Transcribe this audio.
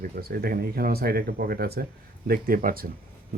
করেছে। এই দেখেন, এইখানেও সাইডে একটা পকেট আছে, দেখতেই পাচ্ছেন।